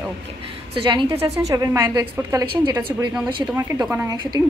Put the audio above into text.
ওকে, so যা নিতে চাচ্ছেন সবের মাইন্ড এক্সপোর্ট কালেকশন, যেটা হচ্ছে বুড়িগঙ্গা সেতু মার্কেট, দোকান নং 103।